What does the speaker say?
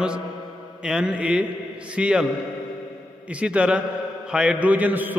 NaCl। इसी तरह हाइड्रोजन।